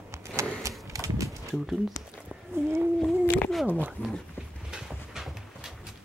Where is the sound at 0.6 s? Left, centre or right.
Right.